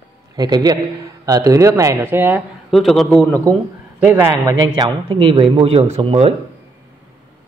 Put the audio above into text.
Thì cái việc tưới nước này nó sẽ giúp cho con giun nó cũng dễ dàng và nhanh chóng thích nghi với môi trường sống mới.